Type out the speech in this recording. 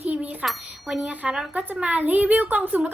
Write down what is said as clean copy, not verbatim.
ทีวีค่ะ วันนี้นะคะเราก็จะมารีวิวกล่องสุ่มแล้ว